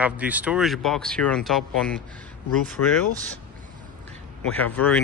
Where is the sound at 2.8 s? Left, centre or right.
Left.